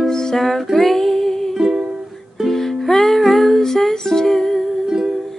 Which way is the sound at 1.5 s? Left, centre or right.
Centre.